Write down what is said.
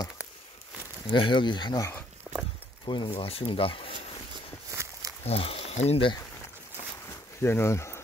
네, 여기 하나 보이는 것 같습니다. 아, 아닌데 얘는.